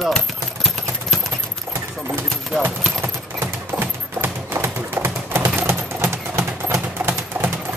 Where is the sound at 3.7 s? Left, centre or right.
Right.